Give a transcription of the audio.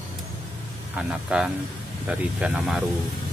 Anakan dari Channa Maru.